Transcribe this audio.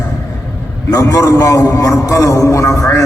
നവ്വറല്ലാഹു മർഖദഹു വനഫഅ.